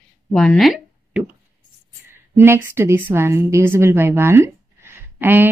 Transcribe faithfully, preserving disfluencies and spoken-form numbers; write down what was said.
one and two. Next this one divisible by one and.